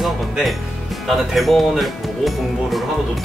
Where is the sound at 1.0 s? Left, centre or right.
Centre.